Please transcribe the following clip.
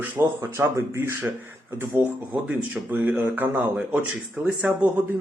Пройшло хоча б більше 2 годин, щоб канали очистилися, або годин.